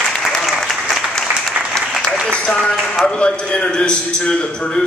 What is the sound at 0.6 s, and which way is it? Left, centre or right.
Applause, centre.